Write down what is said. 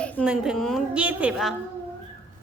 1 ถึง 20อ่ะ